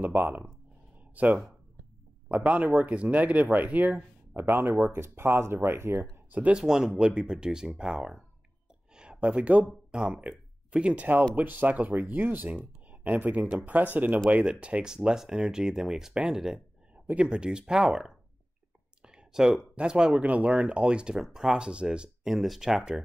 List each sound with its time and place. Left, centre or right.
0.0 s speech: right
6.5 s speech: centre
8.9 s a sound: centre
9.7 s speech: centre
10.2 s a sound: centre
11.3 s speech: right
14.4 s speech: centre
15.0 s speech: centre
16.5 s speech: right
19.0 s a sound: centre
19.7 s speech: centre
22.3 s speech: centre